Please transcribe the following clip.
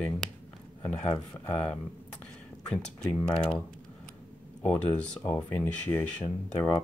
And have principally male orders of initiation. There are